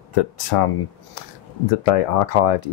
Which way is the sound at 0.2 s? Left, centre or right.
Left.